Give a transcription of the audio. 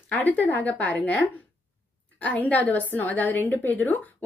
அடுத்ததாக பாருங்க, 5வது வசனம், அதாவது 2 பேதுரு.